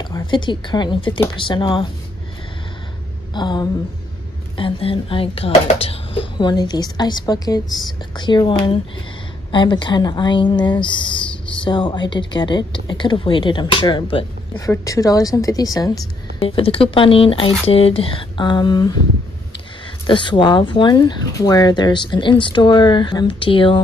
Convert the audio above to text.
Are currently 50% off. And then I got one of these ice buckets, a clear one. I've been kind of eyeing this, so I did get it. I could have waited, I'm sure, but for $2.50. For the couponing, I did the Suave one, where there's an in-store deal.